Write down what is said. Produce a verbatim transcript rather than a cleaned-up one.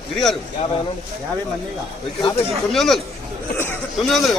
గిరి గారు. యాభై మంది. ఇక్కడ తొమ్మిది వందలు, తొమ్మిది వందలు.